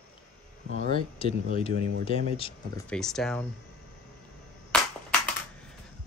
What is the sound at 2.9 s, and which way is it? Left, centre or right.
Speech, centre.